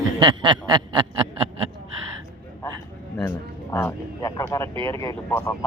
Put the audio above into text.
నాన్న. ఎక్కడికైనా డేర్గా వెళ్ళిపోతాం.